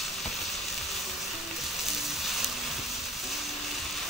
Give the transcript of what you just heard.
(no speech)